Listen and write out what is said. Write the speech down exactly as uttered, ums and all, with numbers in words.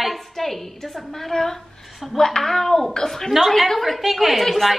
Best date. It doesn't matter. Doesn't We're out. Go find a Not date. Go on a- go on a date everything is with like.